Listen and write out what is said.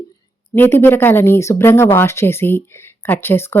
నేతి బీరకాయలని శుభ్రంగా వాష్ చేసి కట్ చేసుకో.